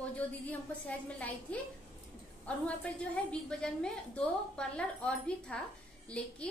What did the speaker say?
वो जो दीदी हमको सहज में लाई थी, और वहाँ पर जो है बिग बाजार में 2 पार्लर और भी था, लेकिन।